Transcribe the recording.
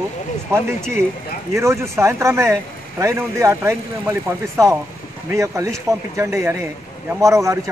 స్పందించి ఈరోజు సాయంత్రమే ట్రైన్ ఉంది, ఆ ట్రైన్కి మిమ్మల్ని పంపిస్తాం, మీ యొక్క లిస్ట్ పంపించండి అని ఎంఆర్ఓ గారు.